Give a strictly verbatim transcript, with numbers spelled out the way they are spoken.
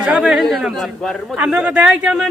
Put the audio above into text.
সব এখান থেকে নামছে। আমরা দেখাইতাম।